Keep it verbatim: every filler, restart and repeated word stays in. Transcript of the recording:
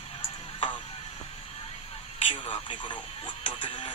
আহ, কি হলো, আপনি কোনো উত্তর দিলেন না?